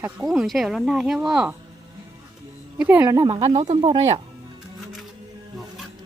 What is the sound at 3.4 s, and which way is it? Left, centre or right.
Speech, right.